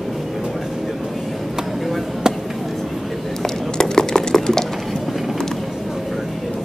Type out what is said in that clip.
Pero bueno, yo no. Igual.